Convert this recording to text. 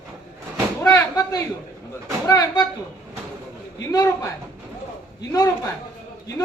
175, 180, 200 ರೂಪಾಯಿ, 200 ರೂಪಾಯಿ.